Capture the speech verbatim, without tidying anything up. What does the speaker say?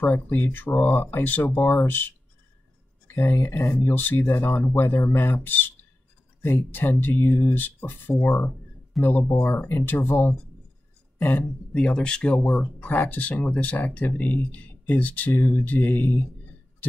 Correctly draw isobars. Okay, and you'll see that on weather maps, they tend to use a four millibar interval. And the other skill we're practicing with this activity is to the